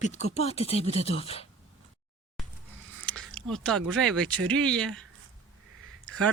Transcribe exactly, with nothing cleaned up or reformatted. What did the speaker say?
Підкопати, та й буде добре. Отак вже й вечоріє.